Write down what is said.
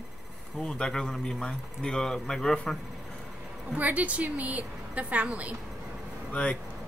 Ooh, that girl's gonna be mine. Digo, my girlfriend. Where did you meet the family? Like.